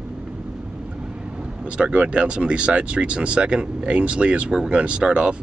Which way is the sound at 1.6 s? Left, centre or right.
Right.